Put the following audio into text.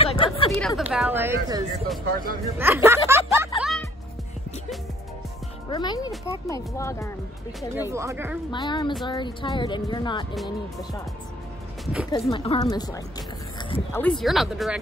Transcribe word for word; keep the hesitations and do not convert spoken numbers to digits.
Like, let's speed up the valet because. Get those cars out here. Remind me to pack my vlog arm because I, Your vlog arm? My arm is already tired and you're not in any of the shots. Because my arm is like. At least you're not the director.